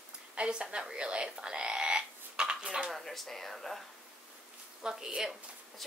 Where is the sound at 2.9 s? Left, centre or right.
Centre.